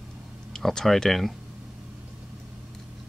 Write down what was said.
I'll tie it in.